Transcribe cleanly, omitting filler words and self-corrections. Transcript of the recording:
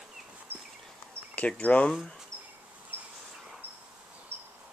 Kick drum.